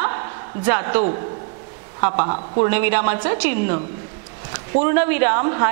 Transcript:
जातो. हा पहा पूर्णविरामाचं चिन्ह. पूर्णविराम हा.